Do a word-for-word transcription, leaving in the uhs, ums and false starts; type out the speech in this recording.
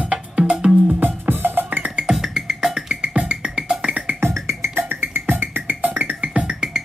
(no speech)